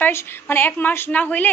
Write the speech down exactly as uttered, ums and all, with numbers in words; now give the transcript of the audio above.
মানে এক মাস না হইলে।